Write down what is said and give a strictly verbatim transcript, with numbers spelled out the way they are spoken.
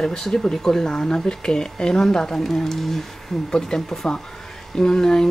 Questo tipo di collana perché ero andata um, un po' di tempo fa in un